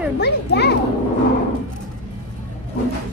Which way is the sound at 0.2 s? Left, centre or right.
Left.